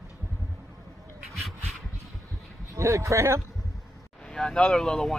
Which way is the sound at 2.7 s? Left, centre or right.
Right.